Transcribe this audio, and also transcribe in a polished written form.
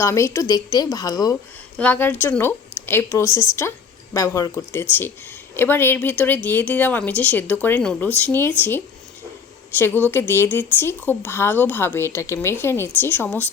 তো আমি একটু দেখতে ভালো লাগার জন্য এই প্রসেসটা ব্যবহার করতেছি। এবার এর ভিতরে দিয়ে দিলাম আমি যে সেদ্ধ করে নুডলস নিয়েছি সেগুলোকে দিয়ে দিচ্ছি। খুব ভালোভাবে এটাকে মেখে নিচ্ছি। সমস্ত।